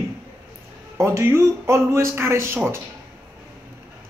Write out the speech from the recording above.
Or do you always carry sword?